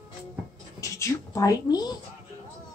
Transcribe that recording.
Did you bite me?